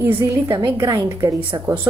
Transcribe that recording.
Easily તમે grind કરી શકો. સો.